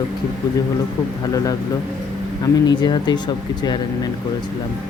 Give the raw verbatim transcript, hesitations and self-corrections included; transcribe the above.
লক্ষ্মীর পুজো হলো, খুব ভালো লাগলো। আমি নিজে হাতেই সব কিছু অ্যারেঞ্জমেন্ট করেছিলাম।